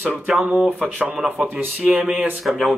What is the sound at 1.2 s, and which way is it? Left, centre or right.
Music, right.